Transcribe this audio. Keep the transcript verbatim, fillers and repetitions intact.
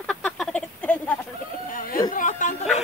Adentro bastante.